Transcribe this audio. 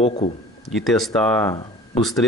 Pouco de testar os três.